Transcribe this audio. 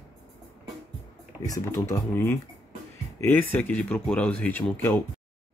Esse botão tá ruim. Esse aqui de procurar os ritmos, que é o.